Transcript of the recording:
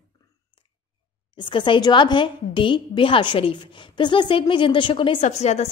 इसका सही जवाब है डी बिहार शरीफ। पिछले सेट में जिन दर्शकों ने सबसे ज्यादा।